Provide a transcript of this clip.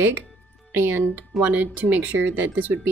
And wanted to make sure that this would be